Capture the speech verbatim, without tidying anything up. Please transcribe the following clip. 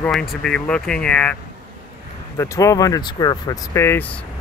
Going to be looking at the twelve hundred square foot space.